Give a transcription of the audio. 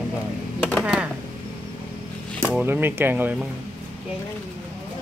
25 โอ้แล้วมีแกงอะไรมั่ง แกงนั่น